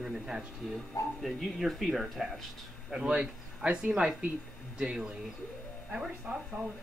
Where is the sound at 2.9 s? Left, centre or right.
Centre.